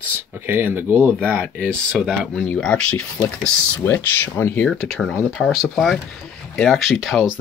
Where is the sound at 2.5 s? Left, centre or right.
Centre.